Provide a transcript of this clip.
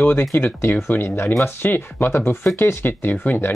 用できるっていう風になりますし、またブッフェ形式っていう風になり